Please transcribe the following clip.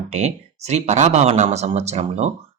అంటే శ్రీ పరాభవనామ సంవత్సరంలో.